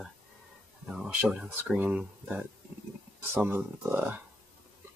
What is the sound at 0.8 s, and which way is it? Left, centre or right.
Speech, centre.